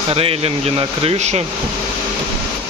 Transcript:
Рейлинги на крыше.